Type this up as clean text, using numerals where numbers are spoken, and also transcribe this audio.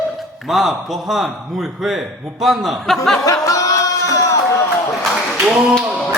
마, 포항, 물, 회, 못 봤나?